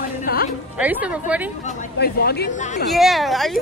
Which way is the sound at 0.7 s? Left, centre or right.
Centre.